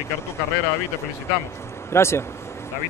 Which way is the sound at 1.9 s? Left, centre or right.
Left.